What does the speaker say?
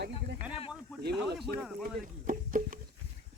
गेमवर लक्ष.